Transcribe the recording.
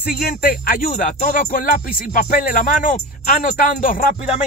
Siguiente ayuda, todo con lápiz y papel en la mano, anotando rápidamente.